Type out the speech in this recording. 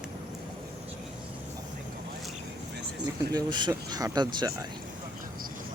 এখান দিয়ে অবশ্য হাঁটা যায়।